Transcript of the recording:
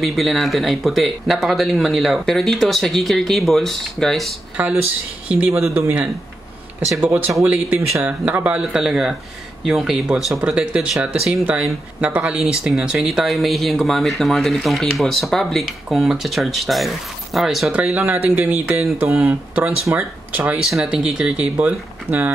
Bibili natin ay puti. Napakadaling manilaw. Pero dito sa Geekere cables, guys, halos hindi madudumihan. Kasi bukod sa kulay itim siya, nakabalot talaga yung cable. So protected siya. At the same time, napakalinis tingnan. So hindi tayo mahihiyang gumamit ng mga ganitong cable sa public kung magcha-charge tayo. Okay, so try lang natin gamitin tong Tronsmart tsaka isa nating Geekere cable na